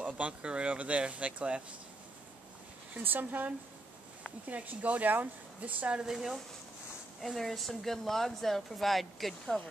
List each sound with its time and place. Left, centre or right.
0.0 s speech: right
3.0 s speech: right
6.0 s speech: centre